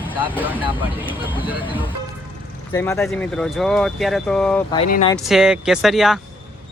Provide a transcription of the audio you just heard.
ચા પીવા ના પાડીએ, કેમ કે ગુજરાતી લોકો. જય માતાજી મિત્રો. જો અત્યારે તો ભાઈની નાઇટ છે કેસરિયા.